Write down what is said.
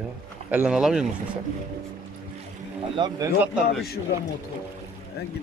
Elden alamıyor musun sen? Ali abi deniz atlar Yok mu abi şurada motor?